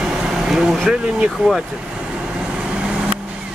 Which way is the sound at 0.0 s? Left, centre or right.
Centre.